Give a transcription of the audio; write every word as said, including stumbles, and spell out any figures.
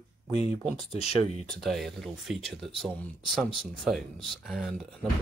We wanted to show you today a little feature that's on Samsung phones and a number